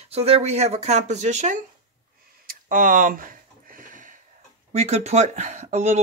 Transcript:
So there we have a composition. We could put a little